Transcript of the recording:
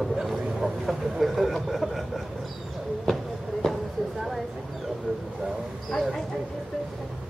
Cuando se usaba eso. Ay, ay, ay, estoy.